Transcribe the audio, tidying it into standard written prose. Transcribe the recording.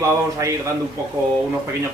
Vamos a ir dando un poco unos pequeños